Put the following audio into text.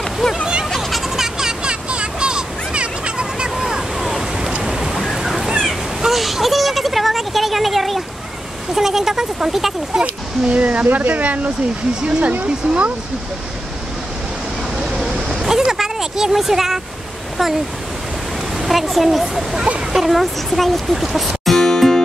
No. Ay, ese niño casi provoca que quede yo a medio río. Y se me sentó con sus pompitas en mis pies. Miren, aparte vean los edificios altísimos. Eso es lo padre de aquí, es muy ciudad con tradiciones hermosas y bailes típicos.